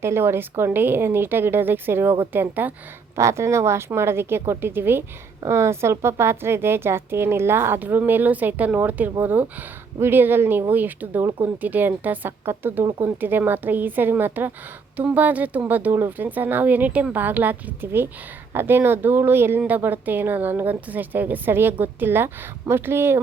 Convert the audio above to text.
ಒರೆಸ್ಕೊಂಡು ನೀಟಾಗಿ ಇಡೋದಕ್ಕೆ ಸರಿ ಹೋಗುತ್ತೆ ಅಂತ ಪಾತ್ರೆನ ವಾಶ್ ಮಾಡೋದಕ್ಕೆ ಕೊಟ್ಟಿದ್ದೀವಿ. ಸ್ವಲ್ಪ ಪಾತ್ರೆ ಇದೆ, ಜಾಸ್ತಿ ಏನಿಲ್ಲ. ಅದ್ರ ಮೇಲೂ ಸಹಿತ ನೋಡ್ತಿರ್ಬೋದು ವಿಡಿಯೋದಲ್ಲಿ ನೀವು ಎಷ್ಟು ಧೂಳು ಕುಂತಿದೆ ಅಂತ. ಸಖತ್ತು ಧೂಳು ಕುಂತಿದೆ ಮಾತ್ರ. ಈ ಸರಿ ಮಾತ್ರ ತುಂಬ ಅಂದರೆ ತುಂಬ ಧೂಳು ಫ್ರೆಂಡ್ಸ್. ನಾವು ಎನಿ ಟೈಮ್ ಬಾಗ್ಲು ಹಾಕಿರ್ತೀವಿ, ಅದೇನೋ ಧೂಳು ಎಲ್ಲಿಂದ ಬರುತ್ತೆ ಏನೋ ನನಗಂತೂ ಸರಿಯಾಗಿ ಗೊತ್ತಿಲ್ಲ. ಮೋಸ್ಟ್ಲಿ.